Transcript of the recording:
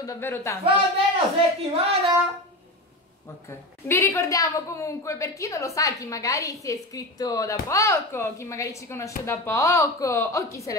Davvero tanto. Fan della settimana! Ok. Vi ricordiamo comunque, per chi non lo sa, chi magari si è iscritto da poco, chi magari ci conosce da poco o chi se l'è